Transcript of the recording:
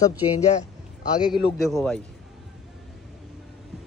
सब चेंज है। आगे की लुक देखो भाई।